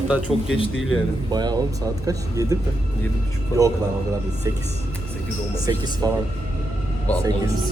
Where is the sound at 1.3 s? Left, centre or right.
Centre.